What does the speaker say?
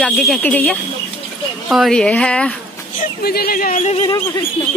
आगे कह के गई है। और ये है, मुझे लगा एलोवेरा।